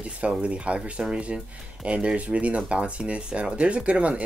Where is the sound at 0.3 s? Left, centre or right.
Right.